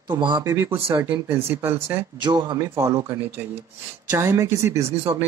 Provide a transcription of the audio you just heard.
तो वहाँ पे भी कुछ सर्टेन प्रिंसिपल्स हैं जो हमें फॉलो करने चाहिए। चाहे मैं किसी बिजनेस।